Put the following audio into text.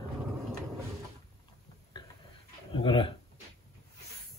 I'm gonna